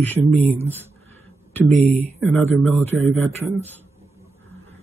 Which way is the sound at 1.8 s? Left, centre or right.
Centre.